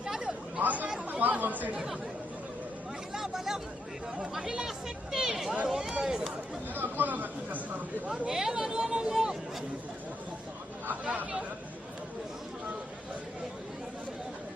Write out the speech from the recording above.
War one side. మహిళా శక్తి. అనుమానాలు వ్యక్తం చేస్తున్నారు. ఏం అనుమానం లేవు.